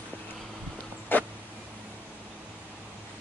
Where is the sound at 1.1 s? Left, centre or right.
Left.